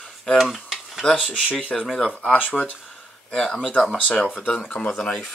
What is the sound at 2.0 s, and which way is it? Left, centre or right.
Speech, left.